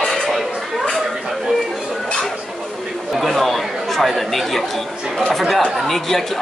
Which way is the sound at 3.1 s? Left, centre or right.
Centre.